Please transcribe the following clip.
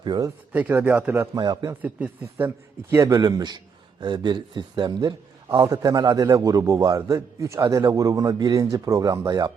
Yapıyoruz. Tekrar bir hatırlatma yapayım. Split sistem ikiye bölünmüş bir sistemdir. 6 temel adele grubu vardı. 3 adele grubunu birinci programda yaptık.